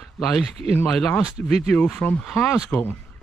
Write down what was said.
Like in my last video from Hareskoven.